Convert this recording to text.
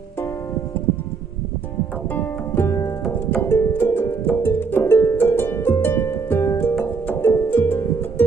(no speech)